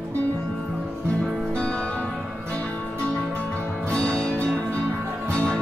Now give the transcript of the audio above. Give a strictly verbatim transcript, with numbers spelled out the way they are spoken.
(no speech)